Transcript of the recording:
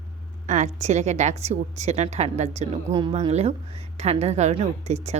আর ছেলেকে ডাকছি, উঠছে না ঠান্ডার জন্য, ঘুম ভাঙলেও ঠান্ডার কারণে উঠতে ইচ্ছা।